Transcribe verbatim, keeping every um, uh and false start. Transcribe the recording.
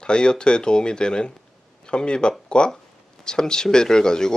다이어트에 도움이 되는 현미밥과 참치회를 가지고.